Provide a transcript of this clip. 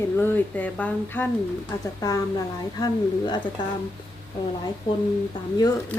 เลย แต่บางท่านอาจจะตามหลายๆท่าน หรืออาจจะตามหลายคนตามเยอะ